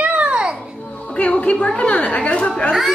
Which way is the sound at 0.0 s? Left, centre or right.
Right.